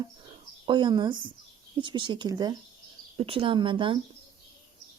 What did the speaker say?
Oyanız hiçbir şekilde ütülenmeden.